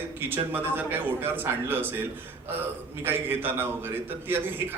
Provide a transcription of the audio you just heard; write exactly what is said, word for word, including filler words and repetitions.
Kitchen मध्ये जर काही ओट्यावर सांडलं असेल, अं, मी काही घेताना वगैरे, तर ती आधी हे.